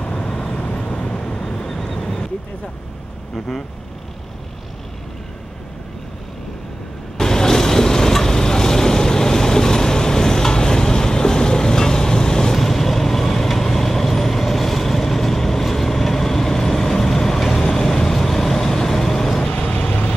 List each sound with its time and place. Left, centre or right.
0.0 s vehicle: centre
0.6 s vehicle: left
1.4 s vehicle: centre
2.0 s vehicle: centre
3.3 s speech: centre
7.2 s vehicle: centre
19.8 s vehicle: left